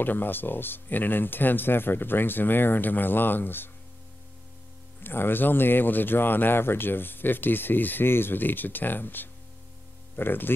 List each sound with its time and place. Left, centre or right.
0.0 s speech: left
5.0 s speech: left